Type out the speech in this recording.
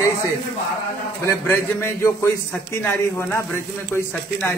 ऐसे बोले ब्रज में जो कोई सती नारी हो ना, ब्रज में कोई सती नारी।